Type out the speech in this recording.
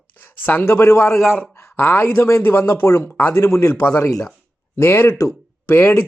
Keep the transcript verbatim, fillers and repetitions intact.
സംഘപരിവാറുകാർ ആയുധമേന്തി വന്നപ്പോഴും അതിനു മുന്നിൽ പതറിയില്ല. നേരിട്ടു. പേടി.